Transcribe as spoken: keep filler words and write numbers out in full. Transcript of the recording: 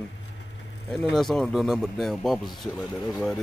Ain't nothing else on it, nothing but the damn bumpers and shit like that. That's right.